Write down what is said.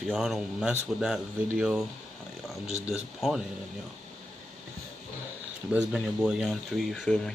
Y'all don't mess with that video, I'm just disappointed in y'all. But it's been your boy Young 3, you feel me?